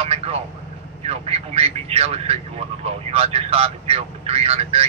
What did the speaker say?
And go. You know, people may be jealous of you on the low. You know, I just signed a deal for $300 million.